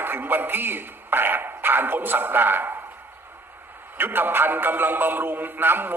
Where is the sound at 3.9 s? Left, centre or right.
Right.